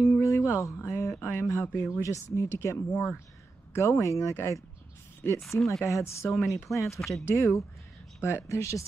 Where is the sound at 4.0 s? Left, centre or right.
Left.